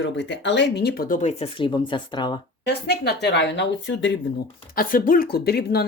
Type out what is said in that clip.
Робити, але мені подобається з хлібом ця страва. Часник натираю на оцю дрібну, а цибульку дрібно.